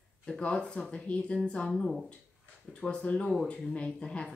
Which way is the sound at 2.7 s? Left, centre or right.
Centre.